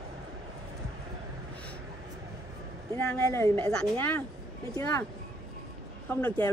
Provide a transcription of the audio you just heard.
Tina nghe lời mẹ dặn nhá, nghe chưa? Không được trèo.